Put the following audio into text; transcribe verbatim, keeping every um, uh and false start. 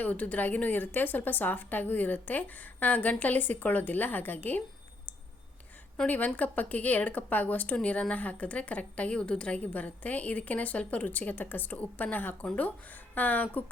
ಉದ್ದುದ್ರಾಗಿನೂ ಇರುತ್ತೆ, ಸ್ವಲ್ಪ ಸಾಫ್ಟಾಗೂ ಇರುತ್ತೆ, ಗಂಟಲಲ್ಲಿ ಸಿಕ್ಕೊಳ್ಳೋದಿಲ್ಲ. ಹಾಗಾಗಿ ನೋಡಿ, ಒಂದು ಕಪ್ ಅಕ್ಕಿಗೆ ಎರಡು ಕಪ್ ಆಗುವಷ್ಟು ನೀರನ್ನು ಹಾಕಿದ್ರೆ ಕರೆಕ್ಟಾಗಿ ಉದುದ್ರಾಗಿ ಬರುತ್ತೆ. ಇದಕ್ಕೇ ಸ್ವಲ್ಪ ರುಚಿಗೆ ತಕ್ಕಷ್ಟು ಉಪ್ಪನ್ನು ಹಾಕ್ಕೊಂಡು ಕುಕ್ಕರ್.